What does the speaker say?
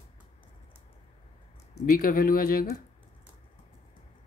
B का value आ जाएगा।